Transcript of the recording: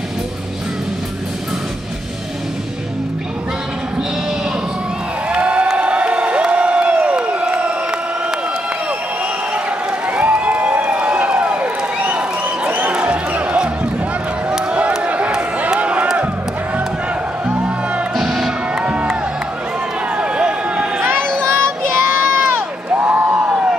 I love you!